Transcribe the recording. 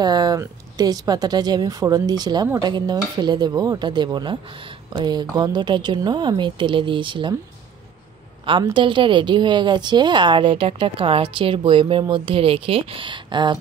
তেজপাতাটা যে আমি ফোড়ন দিয়েছিলাম ওটা কিন্তু আমি ফেলে দেবো, ওটা দেবো না, ওই গন্ধটার জন্য আমি তেলে দিয়েছিলাম। আম তেলটা রেডি হয়ে গেছে। আর এটা একটা কাঁচের বয়মের মধ্যে রেখে।